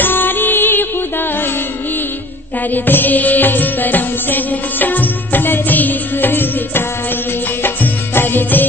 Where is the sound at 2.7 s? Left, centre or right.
Left.